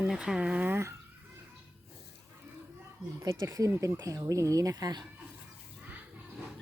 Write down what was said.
นะคะ นี่ก็จะขึ้นเป็นแถวอย่างนี้นะคะ